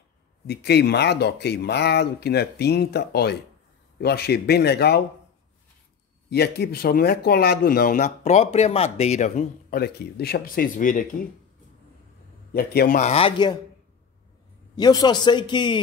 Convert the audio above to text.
De queimado, ó, queimado, que não é tinta, olha. Eu achei bem legal. E aqui, pessoal, não é colado não, na própria madeira, viu? Olha aqui, deixa pra vocês verem aqui. E aqui é uma águia. E eu só sei que